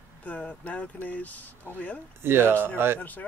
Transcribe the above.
The nattokinase altogether? Yeah,